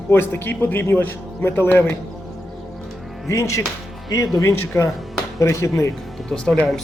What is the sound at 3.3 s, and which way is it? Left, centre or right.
Speech, left.